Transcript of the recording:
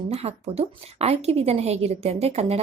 ಹಾಕ್ಬೋದು. ಆಯ್ಕೆ ವಿಧಾನ ಹೇಗಿರುತ್ತೆ ಅಂದರೆ ಕನ್ನಡ.